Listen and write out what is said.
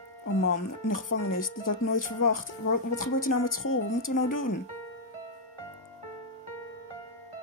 Oh man, in de gevangenis. Dit had ik nooit verwacht. Wat gebeurt er nou met school? Wat moeten we nou doen?